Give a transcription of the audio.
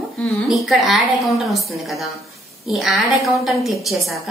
నీకు ఇక్కడ add account అని వస్తుంది కదా, ఈ యాడ్ అకౌంట్ అని క్లిక్ చేశాక.